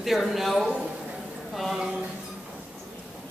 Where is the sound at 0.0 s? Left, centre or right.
Centre.